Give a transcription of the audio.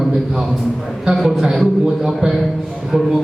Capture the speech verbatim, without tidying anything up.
เป็นธรรมถ้าคนขายลูกงัวจะเอาไปคนงัว